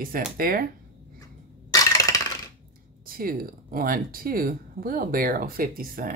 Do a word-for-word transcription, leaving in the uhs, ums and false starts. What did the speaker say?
Cent there. Two, one, two, wheelbarrow, fifty cents.